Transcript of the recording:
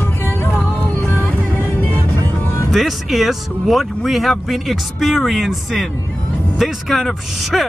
This is what we have been experiencing. This kind of shit.